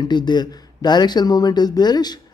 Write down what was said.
If the directional movement is bearish,